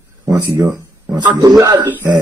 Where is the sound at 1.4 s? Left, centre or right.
Right.